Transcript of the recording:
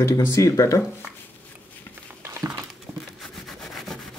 That you can see it better.